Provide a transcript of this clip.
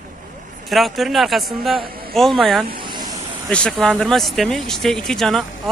Traktörün arkasında olmayan ışıklandırma sistemi işte iki cana.